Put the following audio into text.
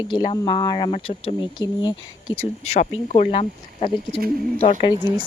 গেলাম মা আর আমার ছোট্ট মেয়েকে নিয়ে কিছু শপিং করলাম, তাদের কিছু দরকারি জিনিস।